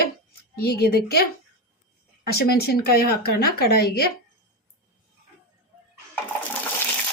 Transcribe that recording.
ಈಗ ಇದಕ್ಕೆ ಹಸಿಮೆಣಸಿನ್ಕಾಯಿ ಹಾಕೋಣ ಕಡಾಯಿಗೆ.